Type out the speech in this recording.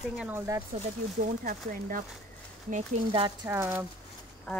And all that, so that you don't have to end up making that.